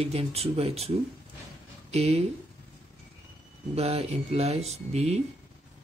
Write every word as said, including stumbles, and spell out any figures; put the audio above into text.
Take them two by two. A bar implies B.